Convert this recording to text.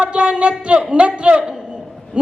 পর্যায়ের নেতৃ।